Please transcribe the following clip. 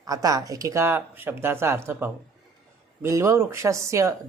आता एकेका शब्दाचा अर्थ पाहू. बिल्ववृक्षस्य.